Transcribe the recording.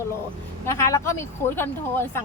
โลนะคะ แล้วก็มี cruise control สั่ง